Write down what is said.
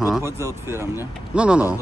Podchodzę, otwieram, nie? No, no, no.